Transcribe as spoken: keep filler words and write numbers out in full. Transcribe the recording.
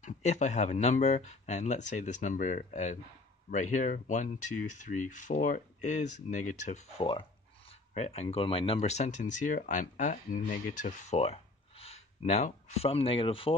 If I have a number, and let's say this number uh, right here, one, two, three, four, is negative four. Right, I can go to my number sentence here, I'm at negative four. Now, from negative four,